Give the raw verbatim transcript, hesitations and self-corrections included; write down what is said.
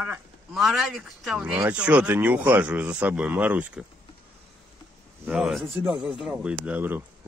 Моралик вставляет. Ну а чё ты не ухаживаешь за собой, Маруська? Давай. За себя, за здраво. Быть добру.